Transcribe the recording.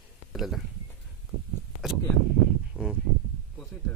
Lala. Okay.